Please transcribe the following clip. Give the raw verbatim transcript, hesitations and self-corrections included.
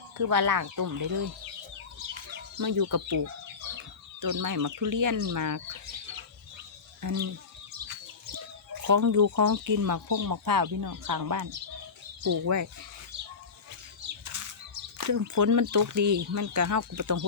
คือว่าล้างต้มได้เลย มาอยู่กับปลูก ต้นไม้หมักทุเรียนหมาก อัน ของอยู่ของกินหมากพงหมากพร้าวพี่น้องข้างบ้าน ปลูกไว้ เรื่องฝนมันตกดี มันก็เฮาก็บ่ต้อง